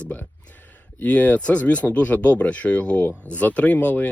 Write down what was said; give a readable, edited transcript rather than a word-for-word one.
І це, звісно, дуже добре, що його затримали.